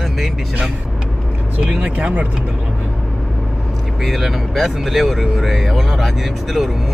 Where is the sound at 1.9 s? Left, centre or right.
Right.